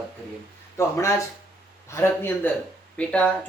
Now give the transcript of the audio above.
કરીએ તો હમણાં જ ભારતની અંદર પેટા.